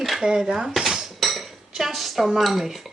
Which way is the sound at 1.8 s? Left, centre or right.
Centre.